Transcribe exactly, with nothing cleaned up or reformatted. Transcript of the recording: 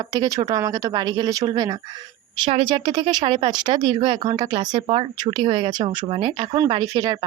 সব থেকে ছোটো, আমাকে তো বাড়ি গেলে চলবে না। সাড়ে চারটে থেকে সাড়ে পাঁচটা দীর্ঘ এক ঘন্টা ক্লাসের পর ছুটি হয়ে গেছে অংশুমানের। এখন বাড়ি ফেরার।